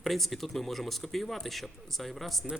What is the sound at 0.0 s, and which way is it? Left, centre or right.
A man's voice, centre.